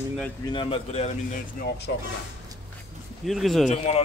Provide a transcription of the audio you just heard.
Mingdan 2000dan emas, 1,5 mingdan 3000 oq shoxidan. Yurgizavering.